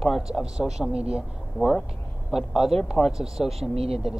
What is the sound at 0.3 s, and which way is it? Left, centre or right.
Speech, centre.